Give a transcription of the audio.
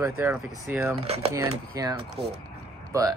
Right there, I don't know if you can see them. If you can, if you can't, cool. But